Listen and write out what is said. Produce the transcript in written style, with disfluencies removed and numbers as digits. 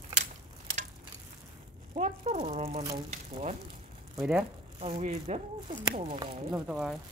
Quatro naman ang kuan. Weather? Ang weather, tugnaw makaya. Tugnaw to kaya.